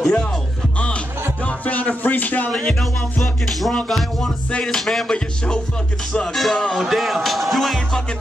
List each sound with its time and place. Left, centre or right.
0.0 s music: centre; by 2.5 s left
2.5 s music: centre